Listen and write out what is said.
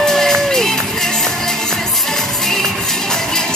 There's electricity.